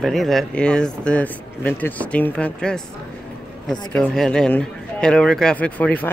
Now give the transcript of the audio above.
Everybody, that is the vintage steampunk dress. Let's go ahead and head over to Graphic 45.